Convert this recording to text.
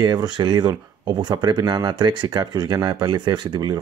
Εύρος σελίδων όπου θα πρέπει να ανατρέξει κάποιος για να επαληθεύσει την πληροφορία.